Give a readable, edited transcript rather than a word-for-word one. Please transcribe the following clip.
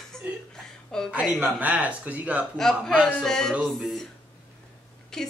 Okay. I need my mask because you gotta pull my mask up a little bit. Ki.